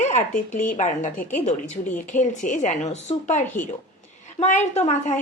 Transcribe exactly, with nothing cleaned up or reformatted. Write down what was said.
আর তিতলি বারান্দা থেকে দড়ি ঝুলিয়ে খেলছে যেন সুপার হিরো। মায়ের তো মাথায়।